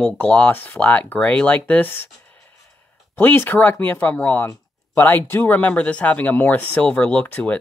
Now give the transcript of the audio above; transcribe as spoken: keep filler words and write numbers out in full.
Gloss flat gray like this. Please correct me if I'm wrong, but I do remember this having a more silver look to it.